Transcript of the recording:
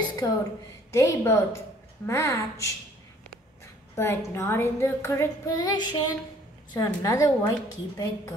This code, they both match, but not in the correct position. So another white keypeg